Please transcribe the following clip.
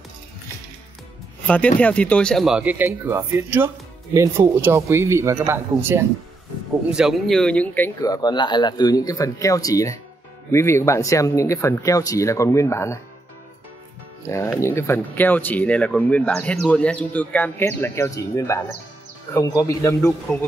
Và tiếp theo thì tôi sẽ mở cái cánh cửa phía trước bên phụ cho quý vị và các bạn cùng xem. Cũng giống như những cánh cửa còn lại là từ những cái phần keo chỉ này. Quý vị và các bạn xem những cái phần keo chỉ là còn nguyên bản này. Đó, những cái phần keo chỉ này là còn nguyên bản hết luôn nhé. Chúng tôi cam kết là keo chỉ nguyên bản này, không có bị đâm đụng, không có.